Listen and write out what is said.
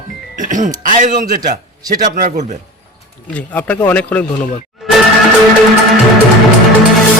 আয়োজন যেটা, সেটা আপনারা করবেন। জি, আপনাকে অনেক অনেক ধন্যবাদ।